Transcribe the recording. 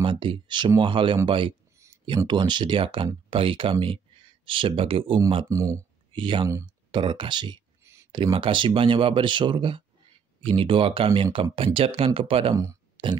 Menikmati semua hal yang baik yang Tuhan sediakan bagi kami sebagai umat-Mu yang terkasih. Terima kasih banyak Bapa di sorga. Ini doa kami yang kami panjatkan kepadamu. Dan